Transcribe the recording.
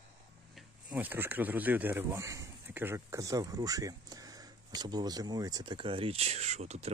Ну, ось трошки розгрузив дерево. Як я вже казав, груші, особливо зимою, це така річ, що тут треба.